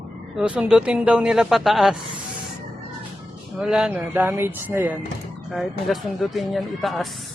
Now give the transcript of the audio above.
So, sundutin daw nila pataas. Wala na, damage na yan. Kahit nila sundutin yan itaas.